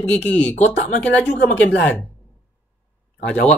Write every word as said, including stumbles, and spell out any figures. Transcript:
Pergi kiri. Kotak makin laju ke makin perlahan? Ha, jawab.